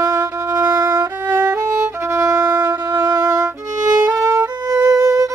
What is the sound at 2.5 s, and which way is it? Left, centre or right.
Wind instrument, right.